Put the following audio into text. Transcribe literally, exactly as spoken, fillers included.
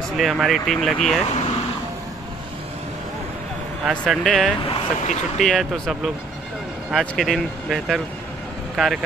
इसलिए हमारी टीम लगी है। आज संडे है, सबकी छुट्टी है, तो सब लोग आज के दिन बेहतर कार्य।